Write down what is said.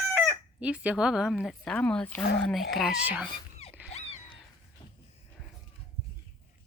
І всього вам самого-самого найкращого.